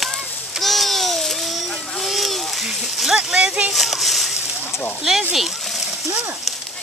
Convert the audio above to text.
Look, Lizzie. Lizzie, look.